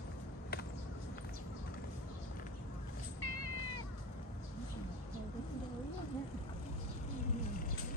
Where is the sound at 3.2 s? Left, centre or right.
Left.